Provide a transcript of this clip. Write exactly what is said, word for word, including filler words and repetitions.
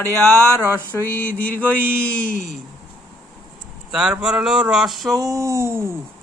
রস্বই দীর্ঘই, তারপর হলো রস্যৌ।